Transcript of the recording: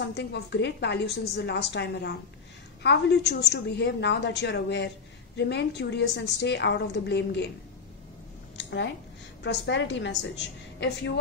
Something of great value since the last time around. How will you choose to behave now that you're aware? Remain curious and stay out of the blame game. Right? Prosperity message. If you